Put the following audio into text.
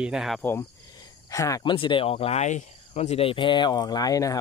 นะครับผม ฮากมันสิได้ออกหลาย มันสิได้แผ่ออกหลายนะครับ